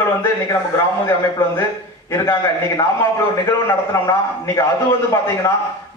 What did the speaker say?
வந்து இன்னைக்கு நம்ம கிராமோதய அமைப்புல வந்து இருக்காங்க. இன்னைக்கு நாம அப்படி ஒரு நிகழ்வு நடத்தினோம்னா இன்னைக்கு அது வந்து பாத்தீங்கன்னா